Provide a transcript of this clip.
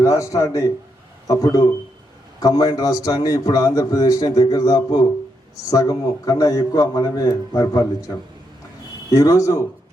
రాష్ట్రాన్ని అప్పుడు కంబైన్డ్ రాష్ట్రాన్ని, ఇప్పుడు ఆంధ్రప్రదేశ్ని దగ్గర దాపు సగము కన్నా ఎక్కువ మనమే పరిపాలించాం. ఈరోజు.